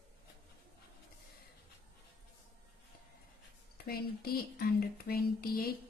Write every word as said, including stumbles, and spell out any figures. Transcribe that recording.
Twenty and twenty eight.